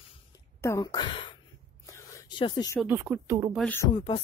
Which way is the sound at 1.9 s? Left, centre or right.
Centre.